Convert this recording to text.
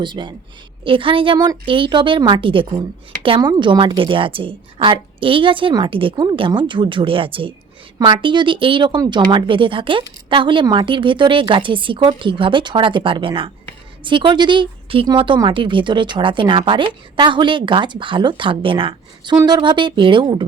বুঝবেন। এখানে যেমন এই টবের মাটি দেখুন কেমন জমাট বেঁধে আছে, আর এই গাছের মাটি দেখুন কেমন ঝুরঝুরে আছে। মাটি যদি এই রকম জমাট বেঁধে থাকে তাহলে মাটির ভেতরে গাছের শিকড় ঠিকভাবে ছড়াতে পারবে না। শিকড় যদি ঠিকমতো মাটির ভেতরে ছড়াতে না পারে তাহলে গাছ ভালো থাকবে না, সুন্দরভাবে বেড়েও উঠবে।